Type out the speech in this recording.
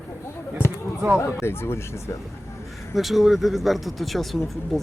Если футзал, то День, сьогоднішнє свято. Ну, якщо говорити відверто, то часу на футбол.